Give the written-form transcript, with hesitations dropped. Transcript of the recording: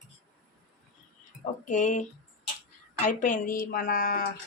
Okay, అయిపోయింది మన.